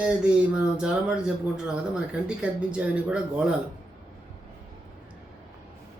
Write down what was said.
ఇది మనం చాలా మాటలు చెప్పుకుంటున్నాం కదా, మన కంటికి కనిపించేవన్నీ కూడా గోళాలు.